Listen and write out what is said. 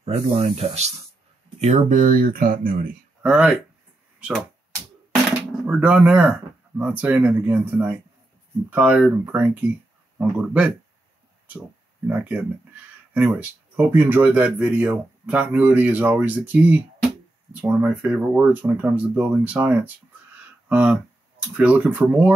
Red line test. Air barrier continuity. All right, so we're done there. I'm not saying it again tonight. I'm tired, I'm cranky, I want to go to bed. So you're not getting it. Anyways, hope you enjoyed that video. Continuity is always the key. It's one of my favorite words when it comes to building science. If you're looking for more,